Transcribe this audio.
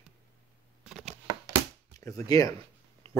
Because again,